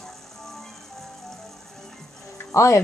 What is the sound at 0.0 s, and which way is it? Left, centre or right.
Music, centre.